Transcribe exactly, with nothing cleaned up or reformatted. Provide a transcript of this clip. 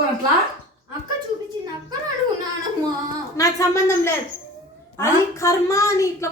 అట్లా? అక్క చూపించింది, అక్కను అడుగు నానమ్మా. నాకు సంబంధం లేదు, అది కర్మ అని ఇట్లా.